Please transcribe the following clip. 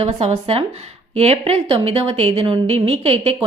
సంవత్సరం ఏప్రిల్ 9వ తేదీ నుండి మీకైతే.